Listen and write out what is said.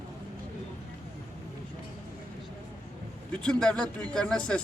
Bütün devlet büyüklerine.